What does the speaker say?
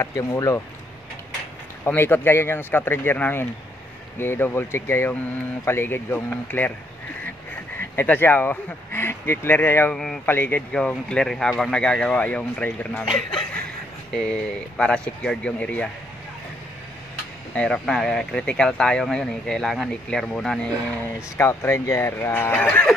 At yung ulo. Umikot gayon yung Scout Ranger namin. Gi-double check niya yung paligid kung clear. Ito siya oh. Gi-clear niya yung paligid kung clear habang nagagawa yung driver namin. Eh, para secured yung area. Mahirap na, critical tayo ngayon eh. Kailangan i-clear muna ni Scout Ranger.